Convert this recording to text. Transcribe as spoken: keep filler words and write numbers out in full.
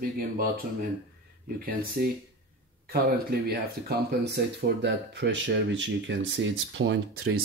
Begin bottom, and you can see currently we have to compensate for that pressure, which you can see it's zero point three.